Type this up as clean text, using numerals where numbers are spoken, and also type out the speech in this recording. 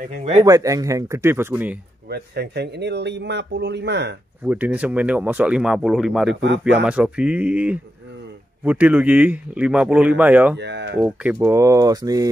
Oh, white heng heng gede bosku nih. White heng heng ini 55. Gede ini semene kok masuk 55.000 rupiah Mas Robi. Gede lho iki, 55 ya. Ya. Oke bos, nih.